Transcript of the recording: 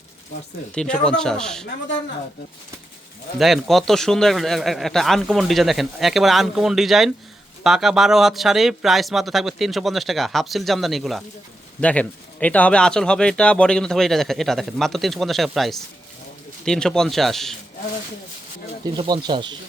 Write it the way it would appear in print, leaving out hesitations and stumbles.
350। দেখেন কত সুন্দর একটা আনকমন ডিজাইন, দেখেন একেবারে আনকমন ডিজাইন, পাকা 12 হাত শাড়ি, প্রাইস মাত্র থাকবে 350 টাকা। হাফ সিল্ক জামদানি এগুলা। দেখেন এটা হবে আঁচল হবে, এটা বডি কিন্তু থাকবে, এটা দেখেন, এটা দেখেন মাত্র 350 টাকা প্রাইস, 350, 350।